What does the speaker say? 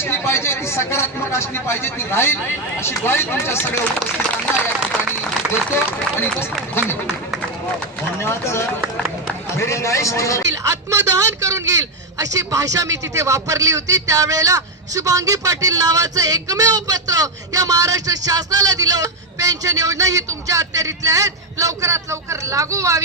असली पाहिजे, ती सकारात्मक असली पाहिजे, ती राहील अशी ग्वाही तुमच्या सगळ्या उपस्थितांना या ठिकाणी देतो आणि धन्यवाद. धन्यवाद sir. Very nice. आत्मदहन करून घेईल अशी भाषा मी तिथे वापरली होती. त्यावेळेला शुभांगी पाटील नावाचं एकमेव पत्र या महाराष्ट्र शासनाला दिलं. पेन्शन योजना ही तुमच्या अखत्यारीतल्या आहेत, लवकरात लवकर लागू व्हावी.